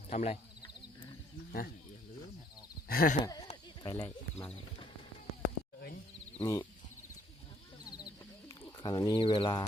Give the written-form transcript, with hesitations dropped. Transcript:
ทำอะไร ฮะ ไปเลย มาเลย นี่ ขณะนี้เวลา